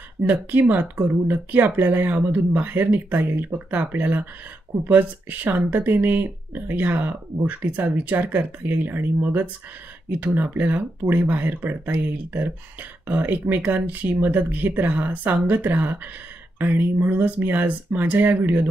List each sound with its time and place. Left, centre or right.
0.2 s speech: right